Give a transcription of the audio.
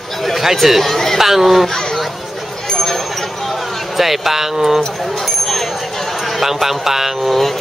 开始帮，再帮，帮帮帮。